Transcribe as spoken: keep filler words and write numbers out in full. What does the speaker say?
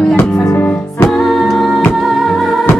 Smile.